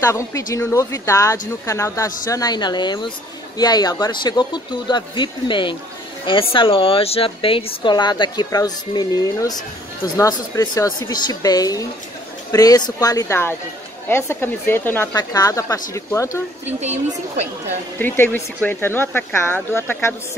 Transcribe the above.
Estavam pedindo novidade no canal da Janaína Lemos. E aí, agora chegou com tudo a VipMan. Essa loja bem descolada aqui para os meninos. Os nossos preciosos se vestir bem. Preço, qualidade. Essa camiseta no atacado a partir de quanto? R$ 31,50. R$ 31,50 no atacado. Atacado.